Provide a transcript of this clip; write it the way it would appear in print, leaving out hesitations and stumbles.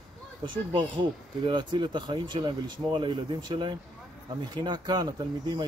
פשוט ברחו כדי להציל את החיים שלהם ולשמור על הילדים שלהם. המכינה כאן, התלמידים.